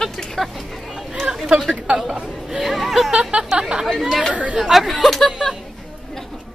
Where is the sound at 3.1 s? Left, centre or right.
Right.